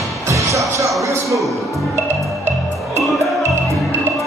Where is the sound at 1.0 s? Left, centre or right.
Right.